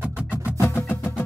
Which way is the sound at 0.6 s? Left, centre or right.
Left.